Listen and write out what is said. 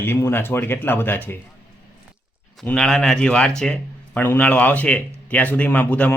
લીંબુના છોડ કેટલા બધા છે. ઉનાળાના હજી વાર છે, પણ ઉનાળો આવશે ત્યાં સુધીમાં બુધા.